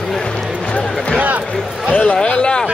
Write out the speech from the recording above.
Έλα, έλα.